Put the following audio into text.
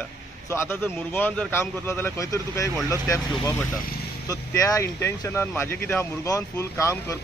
So आतां जर मुरगांवान जर काम करतलो जाल्यार खंय तरी तुका एक व्हडलो स्टेप्स घेवपाक पडटा. सो त्या इंटेन्शनान म्हाजें कितें आहा, मुरगांवान फूल काम करपाक.